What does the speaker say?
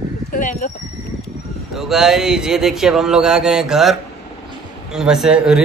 ले लो। तो गाइस ये देखिए अब हम लोग आ गए हैं घर। वैसे।